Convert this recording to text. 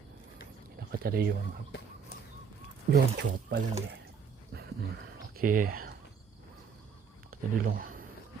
เราก็จะได้โยนครับ โยนโฉบไปเลย โอเค จะได้ลง